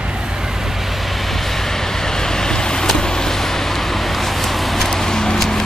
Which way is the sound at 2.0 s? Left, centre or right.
Centre.